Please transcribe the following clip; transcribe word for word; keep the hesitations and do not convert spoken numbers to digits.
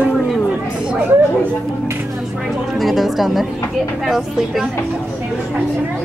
Look at those down there. They're all sleeping.